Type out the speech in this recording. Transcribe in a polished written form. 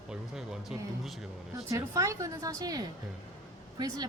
영상에도 완전 네. 눈부시게 나오네요. 그래서 05는 사실 bracelet.